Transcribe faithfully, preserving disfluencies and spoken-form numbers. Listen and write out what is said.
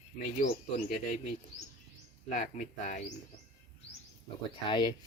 ไม่โยกต้นจะได้ไม่ รากไม่ตายนะครับ เราก็ใช้